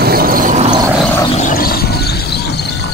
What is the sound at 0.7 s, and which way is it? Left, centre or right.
Vehicle, centre.